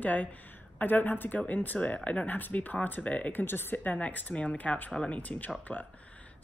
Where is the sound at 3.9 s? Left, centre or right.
Left.